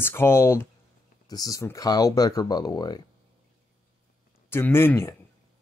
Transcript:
It's called, this is from Kyle Bekker, by the way, Dominion.